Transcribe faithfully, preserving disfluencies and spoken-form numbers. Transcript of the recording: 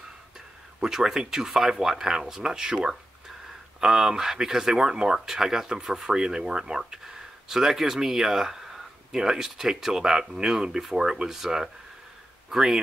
which were I think two five watt panels. I'm not sure, um, because they weren't marked. I got them for free and they weren't marked. So that gives me, uh, you know, that used to take till about noon before it was uh, green.